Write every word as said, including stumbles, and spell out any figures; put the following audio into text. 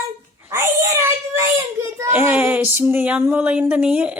Hayır açmayın kötü. Ee, şimdi yanma olayında neyi?